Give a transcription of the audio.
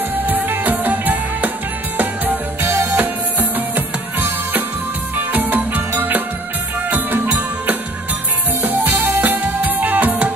(no speech)